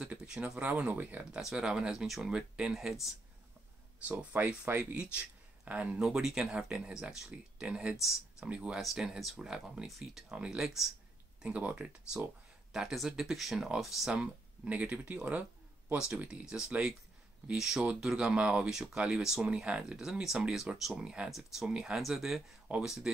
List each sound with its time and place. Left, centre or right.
0.0 s a sound: centre
0.6 s speech: right
1.4 s speech: centre
4.0 s speech: right
4.7 s speech: right
5.7 s speech: right
6.0 s speech: centre
8.5 s speech: centre
11.4 s speech: centre
12.7 s speech: centre
14.1 s speech: right
16.3 s speech: centre
17.6 s speech: centre
20.9 s speech: centre